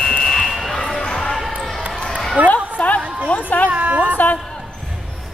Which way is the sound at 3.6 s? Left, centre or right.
Right.